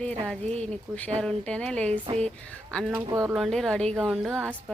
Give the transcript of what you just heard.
రాజీ, నీకు హుషారు ఉంటేనే లేచి అన్నం కూరలు వండి రెడీగా ఉండు. హాస్పిటల్.